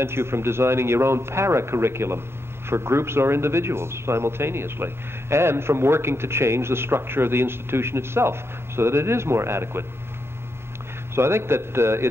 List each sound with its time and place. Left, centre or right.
0.0 s a man's voice: right
11.1 s a man's voice: right